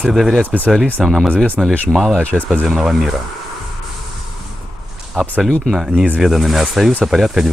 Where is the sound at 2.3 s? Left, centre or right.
Left.